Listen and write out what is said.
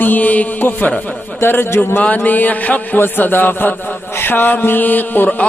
ڪفر، ترجمان حق و صداقت، حامي قرآن.